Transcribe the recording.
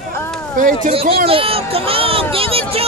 Fade to the corner. Come on, give it to